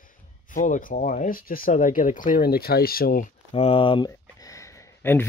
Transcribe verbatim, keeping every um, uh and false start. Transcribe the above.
for the clients, just so they get a clear indication um, and